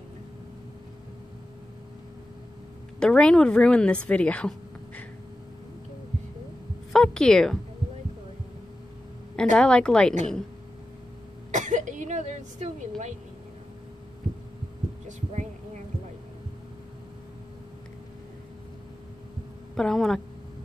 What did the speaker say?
The rain would ruin this video. Fuck you. I like rain. And I like lightning. You know, there'd still be lightning, you know. Just rain and lightning. But I want to.